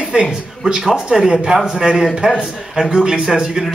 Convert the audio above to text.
Things which cost £88.88. And Googly says you're going to